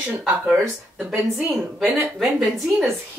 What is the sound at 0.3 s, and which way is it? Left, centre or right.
Speech, centre.